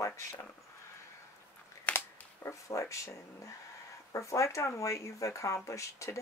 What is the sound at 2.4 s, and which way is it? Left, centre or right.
Speech, left.